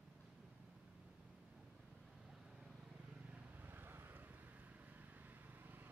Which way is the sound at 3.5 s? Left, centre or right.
Right.